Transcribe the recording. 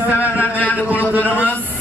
Severler, değerli konuklarımız.